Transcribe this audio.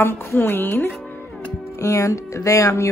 Queen, and damn, you.